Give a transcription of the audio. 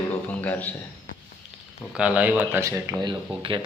એવડો ભંગાર છે. તો કાલ આવ્યા હતા છે એટલે એ લોકો કહેતા.